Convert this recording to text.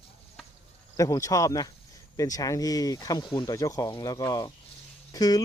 แต่ผมชอบนะ เป็นช้างที่ค้ำคูณต่อเจ้าของแล้วก็ คือ